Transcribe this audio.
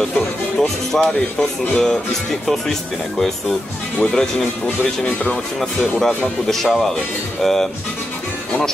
To su stvari, to su istine koje su u određenim trenucima se u razmaku dešavale. Ono.